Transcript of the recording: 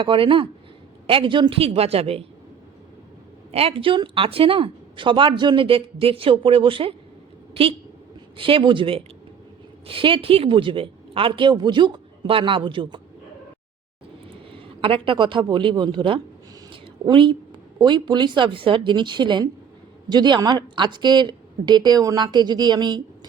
করে না, একজন ঠিক বাঁচাবে। একজন আছে না সবার জন্যে দেখছে ওপরে বসে, ঠিক সে বুঝবে, সে ঠিক বুঝবে, আর কেউ বুঝুক বা না বুঝুক। আর একটা কথা বলি বন্ধুরা, উনি ওই পুলিশ অফিসার যিনি ছিলেন, যদি আমার আজকের ডেটে ওনাকে যদি আমি